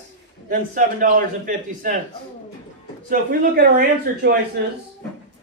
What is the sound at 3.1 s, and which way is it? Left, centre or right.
Speech, right.